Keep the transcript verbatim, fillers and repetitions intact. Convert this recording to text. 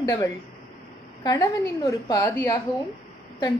கொண்டவள். கணவனின் ஒரு பாதியாகவும் தன்.